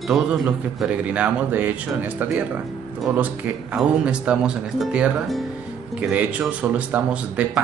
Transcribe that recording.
Todos los que peregrinamos, de hecho, en esta tierra, todos los que aún estamos en esta tierra, que de hecho solo estamos de